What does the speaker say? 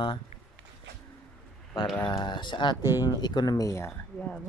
Para sa ating ekonomiya. Yeah.